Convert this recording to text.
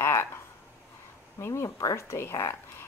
Hat. Maybe a birthday hat.